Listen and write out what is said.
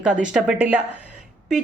അത് ഇഷ്ടപ്പെട്ടില്ല.